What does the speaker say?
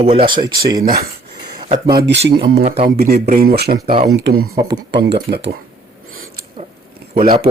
Mawala sa eksena at magising ang mga taong binibrainwash ng taong itong mapagpanggap na to. Wala po.